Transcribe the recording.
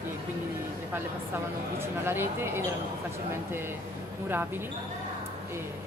E quindi le palle passavano vicino alla rete ed erano più facilmente murabili. E